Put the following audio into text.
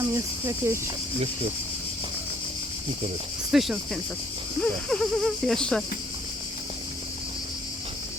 Tam jest jakieś Jeszcze półtorej. Z 1500. Jeszcze.